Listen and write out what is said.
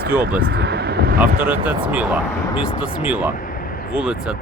Області. Авторитет Сміла, місто Сміла, вулиця.